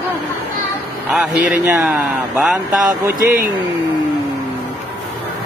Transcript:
Akhirnya bantal kucing.